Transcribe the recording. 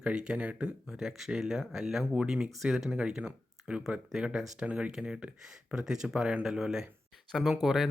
കഴിക്കാനായിട്ട് ഒരു രക്ഷയില്ല. എല്ലാം കൂടി മിക്സ് ചെയ്തിട്ട് തന്നെ കഴിക്കണം. ഒരു പ്രത്യേക ടേസ്റ്റാണ് കഴിക്കാനായിട്ട്. പ്രത്യേകിച്ച് പറയണ്ടല്ലോ അല്ലേ. സംഭവം കുറേ.